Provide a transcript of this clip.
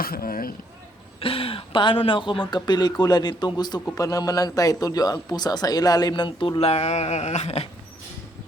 Paano na ako magkapelikula nito? Gusto ko pa naman ang title yung Ang Pusa sa Ilalim ng Tulay.